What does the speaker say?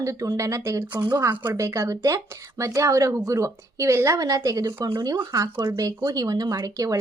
ಒಂದು ತುಂಡನ್ನು ತೆಗೆದುಕೊಂಡು ಹಾಕ್ಕೊಳ್ಬೇಕಾಗುತ್ತೆ. ಮತ್ತು ಅವರ ಉಗುರು ಇವೆಲ್ಲವನ್ನು ತೆಗೆದುಕೊಂಡು ನೀವು ಹಾಕ್ಕೊಳ್ಬೇಕು ಈ ಒಂದು ಮಡಕೆ ಒಳಗೆ.